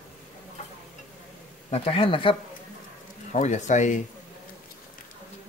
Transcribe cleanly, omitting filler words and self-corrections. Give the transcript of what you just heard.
หลังจากนั้นนะครับ เฮาจะใส่